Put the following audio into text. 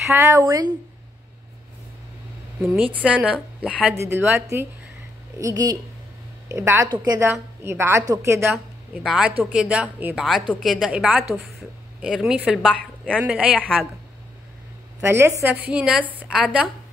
حاول من 100 سنة لحد دلوقتي يجي يبعتوا كده، يبعتوا كده، يبعتوا كده، يبعتوا كده، يبعتوا في ارميه في البحر، يعمل اي حاجة. فلسه في ناس قاعدة.